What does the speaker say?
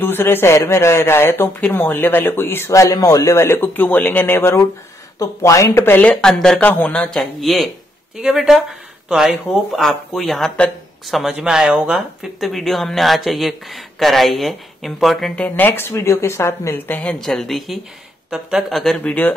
दूसरे शहर में रह रहा है तो फिर मोहल्ले वाले को, इस वाले मोहल्ले वाले को क्यों बोलेंगे नेबरहुड? तो पॉइंट पहले अंदर का होना चाहिए, ठीक है बेटा। तो I hope आपको यहां तक समझ में आया होगा। फिफ्थ वीडियो हमने आज ये कराई है, इंपॉर्टेंट है। नेक्स्ट वीडियो के साथ मिलते हैं जल्दी ही। तब तक अगर वीडियो